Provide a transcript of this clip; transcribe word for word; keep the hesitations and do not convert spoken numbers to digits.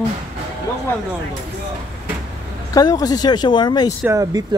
Kala ko kasi shawarma is uh, beef.